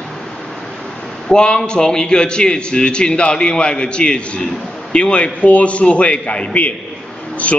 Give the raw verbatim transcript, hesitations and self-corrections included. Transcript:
光从一个介质进到另外一个介质，因为波速会改变，所